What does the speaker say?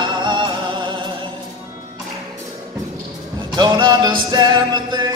I don't understand the things.